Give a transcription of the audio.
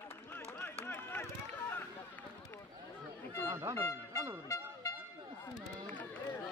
Anda, anda, Rodrigo, anda, Rodrigo.